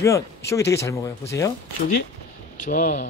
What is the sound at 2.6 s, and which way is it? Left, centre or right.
Speech, left.